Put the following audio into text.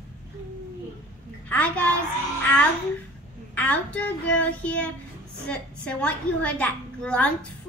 Hi guys, Outer Girl here. So what you heard that grunt.